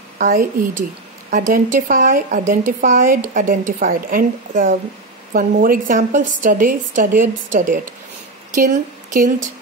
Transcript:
IED. Identify, identified, identified. And one more example, study, studied, studied. Kill, killed.